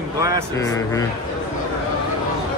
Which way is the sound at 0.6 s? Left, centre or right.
Centre.